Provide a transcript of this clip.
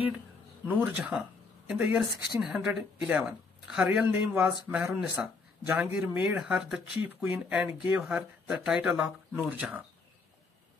Noor Jahan in the year 1611. Her real name was Mehrunissa. Jahangir made her the chief queen and gave her the title of Noor Jahan.